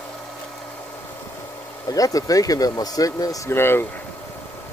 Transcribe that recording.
I got to thinking that my sickness, you know,